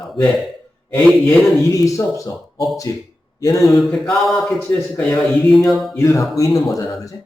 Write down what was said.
왜? A, 얘는 1이 있어, 없어? 없지. 얘는 이렇게 까맣게 칠했으니까 얘가 1이면 1 갖고 있는 거잖아. 그지?